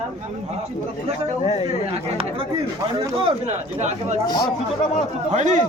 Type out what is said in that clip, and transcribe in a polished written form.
হয়নি।